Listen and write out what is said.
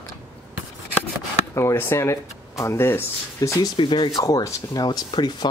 I'm going to sand it on this. This used to be very coarse, but now it's pretty fine.